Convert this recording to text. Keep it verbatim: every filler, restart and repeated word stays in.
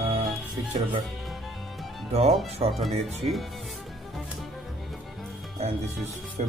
Uh, picture of a dog shot on A three, and this is.